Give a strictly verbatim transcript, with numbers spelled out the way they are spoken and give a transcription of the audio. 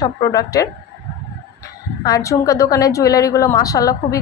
সব প্রোডাক্টের। আর ঝুমকার দোকানের জুয়েলারিগুলো মাশাআল্লাহ খুবই।